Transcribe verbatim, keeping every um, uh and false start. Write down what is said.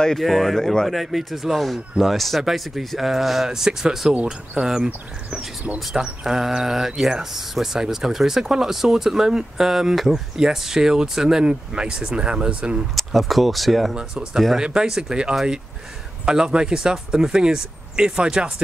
Yeah, for. one point eight meters long. Nice. So basically, uh, six foot sword, um, which is monster. Uh, yes, Swiss sabers coming through. So quite a lot of swords at the moment. Um, Cool. Yes, shields, and then maces and hammers and Of course, yeah. all that sort of stuff. Yeah. Really. Basically, I, I love making stuff, and the thing is, if I just